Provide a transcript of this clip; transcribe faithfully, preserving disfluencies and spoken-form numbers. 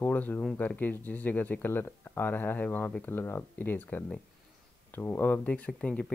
थोड़ा सा जूम करके जिस जगह से कलर आ रहा है वहाँ पे कलर आप इरेज कर दें। तो अब आप देख सकते हैं कि।